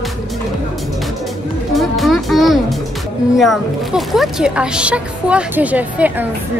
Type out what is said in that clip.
Miam. Pourquoi que à chaque fois que je fais un vlog,